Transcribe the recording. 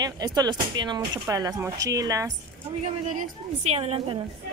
Esto lo están pidiendo mucho para las mochilas. Amiga, ¿me darías? Sí, adelante, adelante.